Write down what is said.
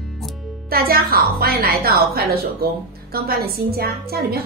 大家好，欢迎来到快乐手工。刚搬了新家，家里面。